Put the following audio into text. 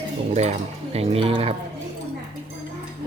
โรงแรมแห่งนี้นะครับ